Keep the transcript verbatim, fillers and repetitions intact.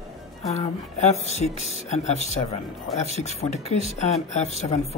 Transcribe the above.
um, F six and F seven, or F six for decrease and F seven for